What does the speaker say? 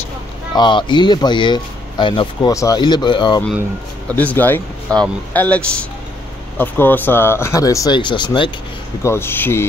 Ilebaye, and of course this guy, Alex. Of course, they say it's a snake because she